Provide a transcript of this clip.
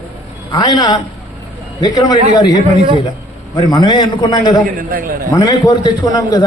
ఆయన విక్రమ్రెడ్డి గారు ఏ పని చేయలే. మరి మనమే ఎన్నుకున్నాం కదా, మనమే కోరి తెచ్చుకున్నాం కదా.